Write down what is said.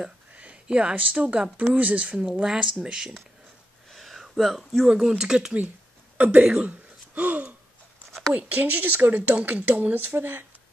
Yeah, I've still got bruises from the last mission. Well, you are going to get me a bagel. Wait, can't you just go to Dunkin' Donuts for that?